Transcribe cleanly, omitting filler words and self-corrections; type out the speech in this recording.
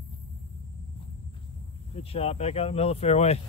Good shot, back out in the middle of the fairway.